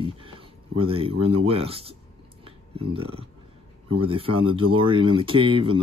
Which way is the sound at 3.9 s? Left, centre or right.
Centre.